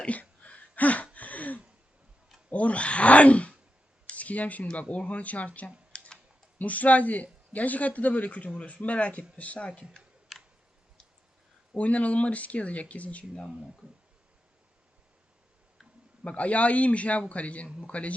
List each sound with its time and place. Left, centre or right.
0.0 s a sound: left
2.5 s speech: left
5.9 s typing: left
6.6 s speech: left
10.3 s tick: centre
11.8 s speech: left
16.2 s speech: left